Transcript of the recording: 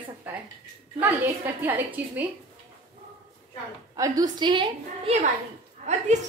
सकता है ना, लेट करती है हर एक चीज में। और दूसरी है ये वाली, और तीसरी।